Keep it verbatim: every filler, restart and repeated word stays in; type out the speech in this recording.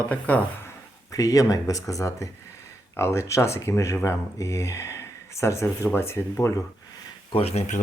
Така приємна, як би сказати, але час, який ми живемо, і серце розривається від болю, кожен день.